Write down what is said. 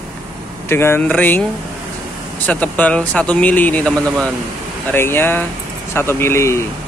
Dengan ring setebal 1 mili ini teman-teman. Ringnya 1 mili.